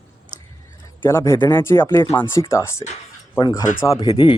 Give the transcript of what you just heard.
त्याला भेदण्याची आपली एक मानसिकता असते, पण घरचा भेदी.